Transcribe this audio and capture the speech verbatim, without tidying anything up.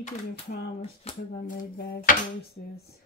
Keeping a promise because I made bad choices.